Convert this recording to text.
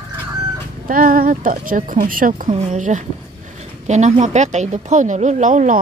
Ta tạo cho không sâu không rồi. Cho nó mà bé cái được phô nữa lúc lâu lò.